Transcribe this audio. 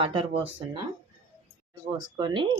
Water పోస్తున్నా. పోసుకొని.